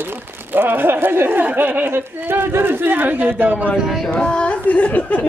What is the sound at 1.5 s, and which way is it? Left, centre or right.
Speech, right.